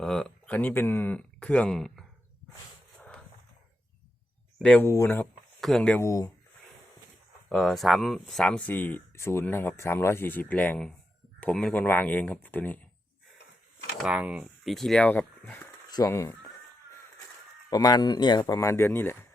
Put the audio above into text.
คันนี้เป็นเครื่อง เดวูนะครับ เครื่องเดวู3340นะครับ340แรง ผมเป็นคนวางเองครับตัวนี้ วางปีที่แล้วครับ ช่วง ประมาณเนี่ยครับประมาณเดือนนี้แหละ